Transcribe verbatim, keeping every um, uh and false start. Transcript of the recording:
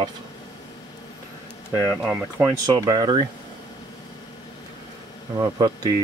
Then on the coin cell battery, I'm going to put the